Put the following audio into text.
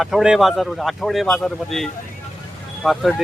आठवडे बाजारमध्ये पाथर्डी.